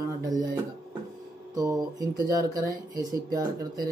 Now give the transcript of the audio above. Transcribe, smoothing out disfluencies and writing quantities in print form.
डल जाएगा। तो इंतज़ार करें, ऐसे ही प्यार करते रहें।